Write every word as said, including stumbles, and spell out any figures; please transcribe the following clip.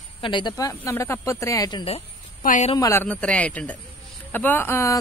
കണ്ടോ, ഇതിപ്പോ നമ്മുടെ കപ്പ ഇത്രയായിട്ടുണ്ട്, പയറും വളർന്ന് ഇത്രയായിട്ടുണ്ട്. അപ്പോൾ.